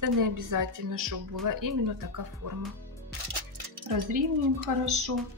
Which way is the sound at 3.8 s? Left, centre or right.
Right.